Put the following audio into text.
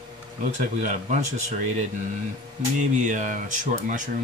It looks like we got a bunch of serrated and maybe a short mushroom.